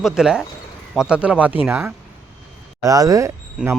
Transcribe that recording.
மொத்தத்தில் பார்த்தீங்கன்னா, அதாவது நம்ம.